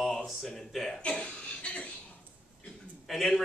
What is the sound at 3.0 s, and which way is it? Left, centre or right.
Speech, centre.